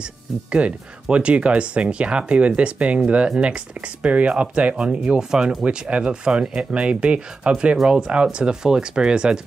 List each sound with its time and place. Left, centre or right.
0.0 s speech: right
7.7 s speech: centre